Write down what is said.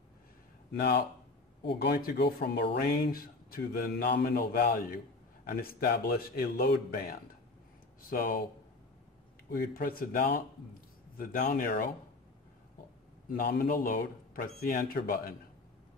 Now we're going to go from a range to the nominal value and establish a load band. So we would press the down arrow, nominal load, press the enter button.